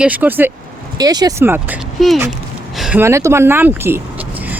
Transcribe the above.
জিজ্ঞেস করছে এস মাক, মানে তোমার নাম কি?